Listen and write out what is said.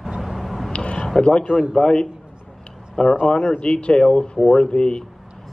I'd like to invite our honor detail for the